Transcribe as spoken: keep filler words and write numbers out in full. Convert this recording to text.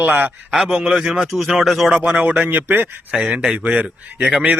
ఆ బొంగులో సినిమా చూసిన ఒకటే చూడపోనే ఒకటి అని చెప్పి సైలెంట్ అయిపోయారు. ఇక మీద.